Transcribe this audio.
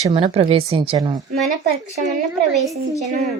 ప్రవేశించెను. మన పక్షమున ప్రవేశించెను.